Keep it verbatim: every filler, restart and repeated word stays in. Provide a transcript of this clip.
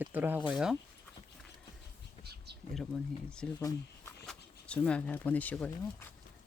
뵙도록 하고요. 여러분 즐거운 주말 잘 보내시고요.